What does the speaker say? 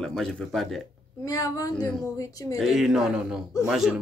Moi, je ne veux pas de. Mais avant de mourir, tu me donnes quoi? Eh, non, non, non. Moi, je ne.